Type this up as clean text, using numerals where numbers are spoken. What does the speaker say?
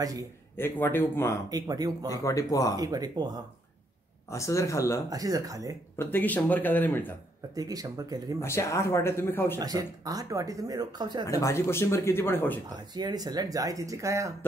भाजी, एक वाटी उपमा, एक वाटी उपमा, एक वाटी पोहा, एक वाटी पोहा असं जर खाल्लं, असे जर खाले, प्रत्येकी 100 कॅलरी मिळतात. प्रत्येकी 100 कॅलरी. अशा 8 वाट्या तुम्ही खाऊ शकता. असे 8 वाटी तुम्ही रोज खाऊ शकता. आणि भाजी कोशिंबीर किती पण खाऊ शकता. भाजी आणि सलाड जाय तिथली खाया.